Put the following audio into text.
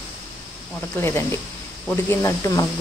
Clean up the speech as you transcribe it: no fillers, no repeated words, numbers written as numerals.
ఉడకలేదండి. ఉడికినట్టు మనకు.